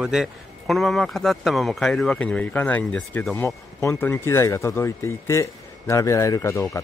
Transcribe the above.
で、このまま飾ったまま帰るわけにはいかないんですけども、本当に機材が届いていて、並べられるかどうか。